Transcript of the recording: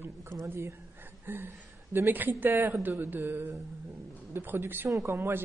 Comment dire, de mes critères de production. Quand moi